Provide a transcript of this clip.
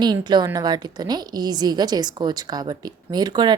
ఇంట్లో ఉన్న వాటితోనే ఈజీగా చేసుకోవచ్చు కాబట్టి మీరు కూడా.